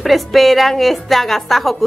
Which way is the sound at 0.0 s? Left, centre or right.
Centre.